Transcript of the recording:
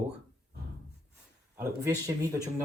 Ale uwierzcie mi, dociągnąłem.